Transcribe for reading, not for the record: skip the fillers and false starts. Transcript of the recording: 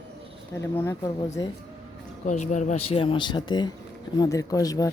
তাহলে মনে করব যে কসবারবাসী আমার সাথে, আমাদের কসবার।